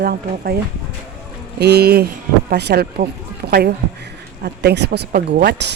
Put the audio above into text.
Lang po kayo. Ipasyal po kayo. At thanks po sa pag-watch.